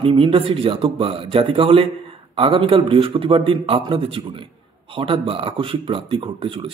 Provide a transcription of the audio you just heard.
আপনি মীন রাশির জাতক বা জাতিকা হলে আগামীকাল বৃহস্পতিবার দিন আপনাদের জীবনে হঠাৎ বা আকস্মিক প্রাপ্তি ঘটতে চলেছে।